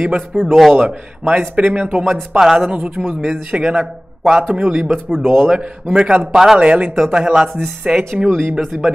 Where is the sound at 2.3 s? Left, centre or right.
Centre.